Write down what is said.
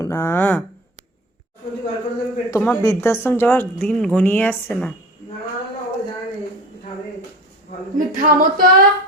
না, তোমার বৃদ্ধাশ্রম যাওয়ার দিন ঘনিয়ে আসছে না। তুমি থামো তো।